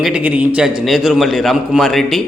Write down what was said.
Venkatagiri incharge Nedurumalli Ramkumar Reddy,